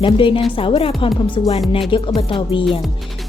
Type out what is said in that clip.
นำโดยนางสาววราพรพรหมสุวรรณนายกอบตเวียง